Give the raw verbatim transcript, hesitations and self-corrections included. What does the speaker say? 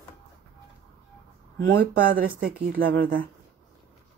Muy padre este kit, la verdad.